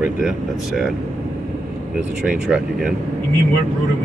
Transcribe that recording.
Right there. That's sad. There's the train track again. You mean what road are we